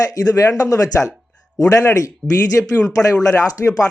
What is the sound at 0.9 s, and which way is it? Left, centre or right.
Speech, left.